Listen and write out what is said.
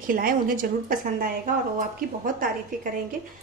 खिलाएं, उन्हें ज़रूर पसंद आएगा और वो आपकी बहुत तारीफ़ें करेंगे।